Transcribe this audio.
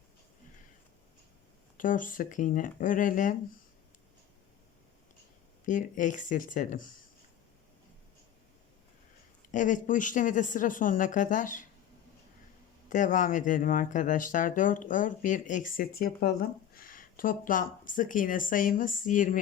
4 sık iğne örelim. Bir eksiltelim. Evet, bu işlemi de sıra sonuna kadar devam edelim arkadaşlar. 4 ör, 1 eksilt yapalım. Toplam sık iğne sayımız 20.